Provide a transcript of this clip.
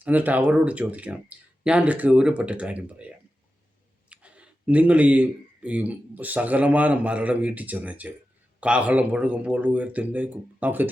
എന്നിട്ട് അവരോട് ചോദിക്കണം, ഞാൻ ഗൗരവപ്പെട്ട കാര്യം പറയാം. നിങ്ങൾ ഈ സകലമാന മരണ വീട്ടിൽ ചെന്നേച്ച് കാഹളം മുഴങ്ങുമ്പോൾ ഉയർത്തെഴുന്നേൽക്കും. നമുക്ക്.